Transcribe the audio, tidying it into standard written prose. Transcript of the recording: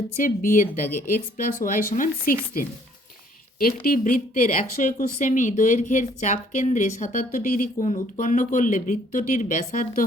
হচ্ছে বিয়ের দাগে x plus Y সমান 16। একটি বৃত্তের 121 সেমি দৈর্ঘ্যের চাপ কেন্দ্রে 77 ডিগ্রি কোণ উৎপন্ন করলে বৃত্তটির ব্যাসার্ধ।